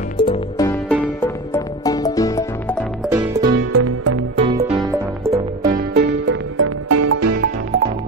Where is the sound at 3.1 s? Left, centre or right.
Centre.